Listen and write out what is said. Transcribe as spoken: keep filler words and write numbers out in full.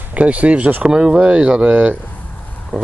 Okay, Steve's just come over. He's had a